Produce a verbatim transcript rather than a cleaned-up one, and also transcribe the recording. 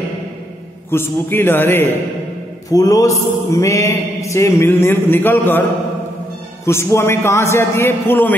खुशबू की लहरें फूलों में से मिल निकल कर, खुशबू हमें कहां से आती है? फूलों में।